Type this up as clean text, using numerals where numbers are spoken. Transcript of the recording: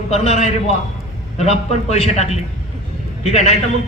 करणार आहे रे बुवा, रपकन पैसे टाकले, ठीक आहे. नाही तर मग.